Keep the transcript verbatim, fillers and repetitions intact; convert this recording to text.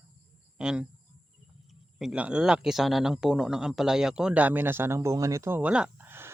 And biglang laki sana ng puno ng ampalaya ko. Dami na sanang bunga nito. Wala.